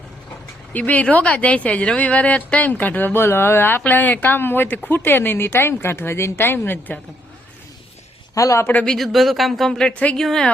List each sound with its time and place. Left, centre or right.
0.7 s speech: centre
8.4 s a man's voice: left
8.8 s speech: centre
10.2 s a woman's voice: centre